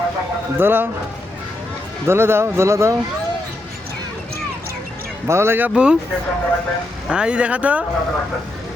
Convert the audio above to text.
দোলাও, দোলা দাও, দোলা দাও। ভালো লাগে আব্বু? হ্যাঁ, এই দেখা তো।